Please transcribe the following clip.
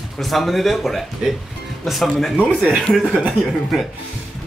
これサムネだよ、これ。え、サムネ。脳みそやられるとかないよね、これ。